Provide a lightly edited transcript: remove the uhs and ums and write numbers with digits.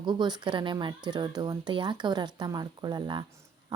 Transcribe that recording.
ಮಗುಗೋಸ್ಕರನೇ ಮಾಡ್ತಿರೋದು ಅಂತ ಯಾಕೆ ಅವ್ರು ಅರ್ಥ ಮಾಡ್ಕೊಳ್ಳಲ್ಲ?